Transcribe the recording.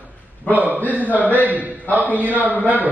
Bro, this is our baby. How can you not remember?